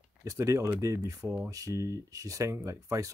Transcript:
Yesterday or the day before, she sang like 5